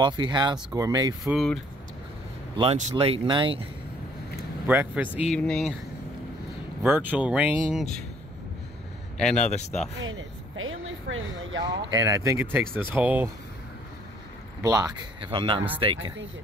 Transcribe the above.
Coffee house, gourmet food, lunch late night, breakfast evening, virtual range, and other stuff. And it's family friendly, y'all. And I think it takes this whole block, if I'm not mistaken. I think it